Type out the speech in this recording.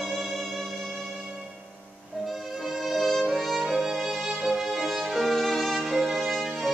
(no speech)